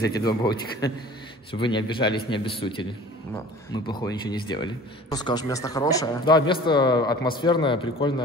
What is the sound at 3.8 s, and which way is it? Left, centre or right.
A man's voice, centre.